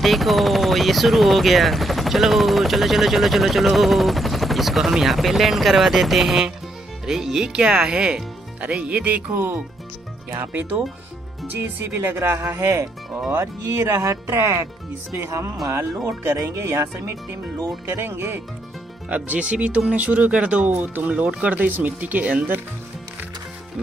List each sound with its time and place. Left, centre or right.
0.0 s speech: centre
8.5 s speech: right
10.4 s speech: right
12.2 s speech: right
14.4 s speech: right
19.0 s speech: right